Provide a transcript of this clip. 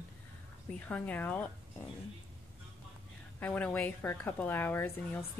We hung out and I went away for a couple hours, and you'll see.